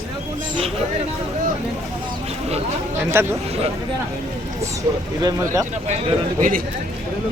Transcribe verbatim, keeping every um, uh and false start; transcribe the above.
ఎంత? ఇరవై మూడు.